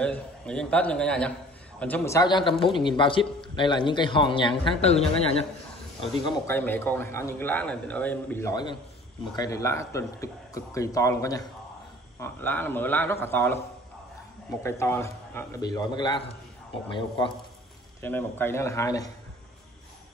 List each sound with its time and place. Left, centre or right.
0.0 s a man's voice: centre; by 5.4 s left
6.2 s a man's voice: centre
14.6 s a man's voice: centre
18.0 s a man's voice: centre